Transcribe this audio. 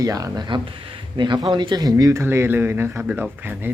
ยานะครับนี่ครับห้องนี้จะเห็นวิวทะเลเลยนะครับ เดี๋ยวเราแผนให้